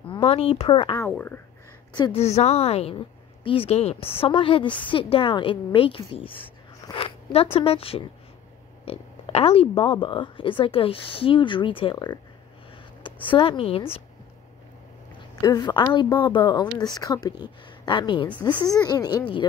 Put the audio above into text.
Money per hour to design these games. Someone had to sit down and make these. Not to mention, Alibaba is like a huge retailer. So that means if Alibaba owned this company, that means this isn't in India.